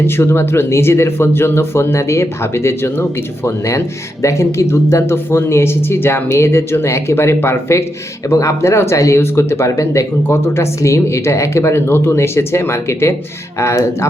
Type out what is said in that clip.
শুধুমাত্র নিজেদের ফোন জন্য ফোন না দিয়ে ভাবিদের জন্য কিছু ফোন নেন। দেখেন কি দুর্দান্ত ফোন নিয়ে এসেছি, যা মেয়েদের জন্য একেবারে পারফেক্ট এবং আপনারাও চাইলে ইউজ করতে পারবেন। দেখুন কতটা স্লিম, এটা একেবারে নতুন এসেছে মার্কেটে।